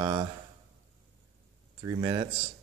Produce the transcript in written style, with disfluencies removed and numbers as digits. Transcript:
3 minutes.